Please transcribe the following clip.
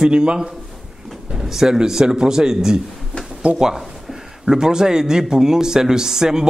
Infiniment, c'est le professeur Edi. Pourquoi? Le professeur Edi, pour nous, c'est le symbole.